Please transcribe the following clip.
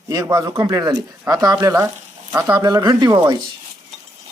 एक बाजू कंप्लीट झाली. आता आपल्याला घंटी ववायची.